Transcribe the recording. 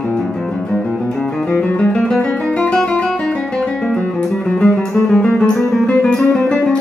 (no speech)